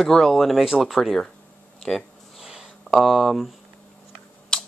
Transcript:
The grill, and it makes it look prettier. Okay.